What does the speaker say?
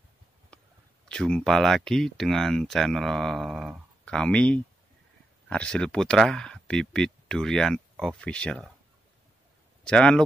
Jumpa lagi dengan channel kami, Arsil Putra Bibit Durian Official. Jangan lupa.